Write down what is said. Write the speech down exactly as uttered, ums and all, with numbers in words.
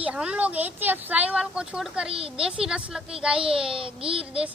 हम लोग H F Sahiwal को छोड़कर ही देसी नस्ल की गाय, गिर देसी।